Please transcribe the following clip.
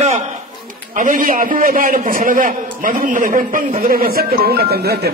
ꯑꯗꯒꯤ ꯑꯗꯨ ꯑꯗꯥ ꯄꯨꯁꯜꯂꯒ ꯃꯗꯨꯒꯨꯝꯕꯗ ꯑꯩꯈꯣꯏ ꯄꯪꯊꯒꯗꯧꯕ ꯆꯠꯀꯗꯧꯕ ꯃꯇꯝꯗ ꯅꯠꯇꯦ꯫